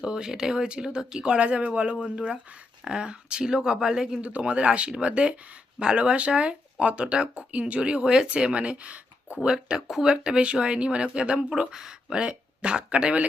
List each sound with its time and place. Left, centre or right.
0.0 s speech: centre
4.2 s speech: right